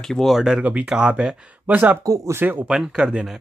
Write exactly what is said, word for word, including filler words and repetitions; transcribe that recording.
कि वो ऑर्डर अभी कहाँ पे है, बस आपको उसे ओपन कर देना है।